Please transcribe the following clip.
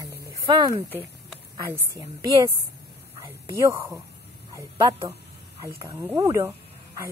Al elefante, al ciempiés, al piojo, al pato, al canguro, al